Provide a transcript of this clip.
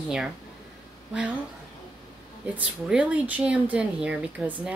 Here. Well, it's really jammed in here because now.